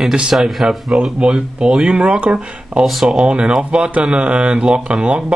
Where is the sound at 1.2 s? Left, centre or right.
Right.